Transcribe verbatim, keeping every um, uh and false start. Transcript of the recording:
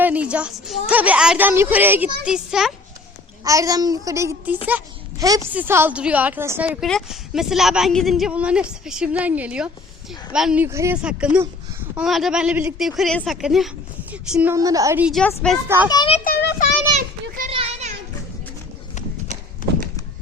Arayacağız. Tabii Erdem yukarıya gittiyse Erdem yukarıya gittiyse hepsi saldırıyor arkadaşlar yukarıya. Mesela ben gidince bunların hepsi peşimden geliyor. Ben yukarıya saklanıyorum. Onlar da benimle birlikte yukarıya saklanıyor. Şimdi onları arayacağız. Besle. Evet evet aynen. Yukarı aynen.